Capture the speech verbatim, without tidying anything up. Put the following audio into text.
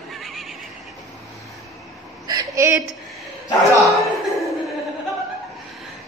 Eight.